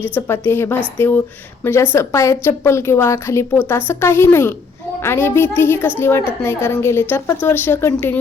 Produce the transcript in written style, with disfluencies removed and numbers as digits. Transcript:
चपाती हे भाजते, म्हणजे असं पायात चप्पल किंवा खाली पोत असं काही नाही आणि भीतीही कसली वाटत नाही, कारण गेले 4-5 वर्ष कंटिन्यू.